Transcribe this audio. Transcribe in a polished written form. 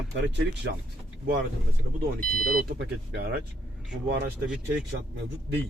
Jantları çelik jant. Bu aracın mesela bu da 12 model orta paket bir araç. Ama bu araçta bir çelik jant mevcut değil.